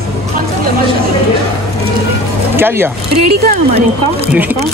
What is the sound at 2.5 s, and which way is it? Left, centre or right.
Speech, centre.